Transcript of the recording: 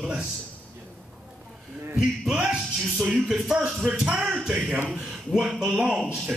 Blessing. He blessed you so you could first return to him what belongs to